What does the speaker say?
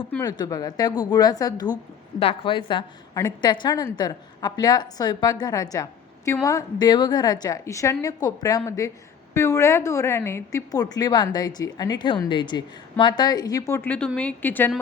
मिळतो बघा, त्या गुगुळाचा धूप दाखवायचा आणि त्याच्यानंतर आपल्या स्वयंपाकघराच्या किंवा देवघराच्या ईशान्य कोपऱ्यामध्ये पिवळ्या दोऱ्याने ती पोटली बांधायची आणि ठेवून द्यायची. मग आता ही पोटली तुम्ही किचन.